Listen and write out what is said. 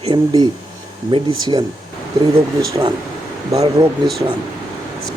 MD medicine, સ્ત્રીરોગ નિષ્ણાંત, બાળરોગ નિષ્ણાંત.